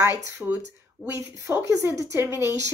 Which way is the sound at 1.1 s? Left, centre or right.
Right.